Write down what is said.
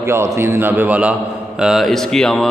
क्या होती हैं जनाबे वाला। इसकी हम।